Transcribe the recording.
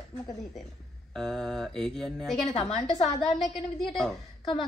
මොකද හිතෙන්නේ? ඒ කියන්නේ ඒ කියන්නේ තමන්ට සාධාරණයක් වෙන විදිහට කමක්.